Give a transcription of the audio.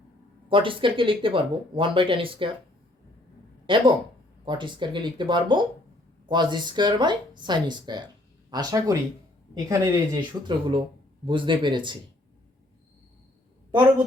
কট স্কোয়ারকে লিখতে পারবো one by tan square এবং কট স্কোয়ারকে লিখতে পারবো cos square by sine square. আশা করি এখানের এই যে সূত্রগুলো বুঝতে পেরেছি। পরবর্তী।